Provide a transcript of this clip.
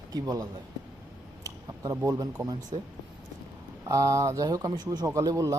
কি বলা যায়, আপনারা বলবেন কমেন্টসে। যাই হোক, আমি শুধু সকালে বললাম।